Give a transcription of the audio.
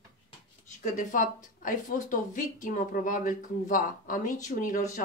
Și că de fapt ai fost o victimă probabil cândva a minciunilor și